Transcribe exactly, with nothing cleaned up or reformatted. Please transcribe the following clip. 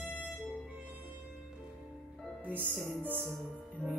This sense of